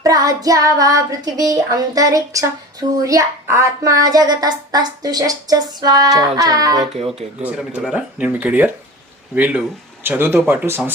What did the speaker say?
ప్రాద్యా వా పృథివీ అంతరిక్షం సూర్య ఆత్మా జగతస్తస్తు షశ్చ స్వాహా. చాలు చాలు, okay okay, good. మిత్రులారా, నేను మీ కెడియర్. వీళ్ళు చదువుతో పాటు.